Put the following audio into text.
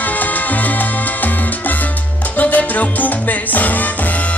No te preocupes.